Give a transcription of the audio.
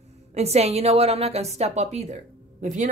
And saying, you know what, I'm not going to step up either. If you're